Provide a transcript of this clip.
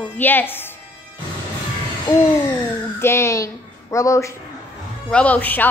Yes. Ooh, dang. Robo Shot.